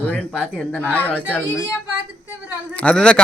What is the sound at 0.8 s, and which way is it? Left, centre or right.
Speech, left.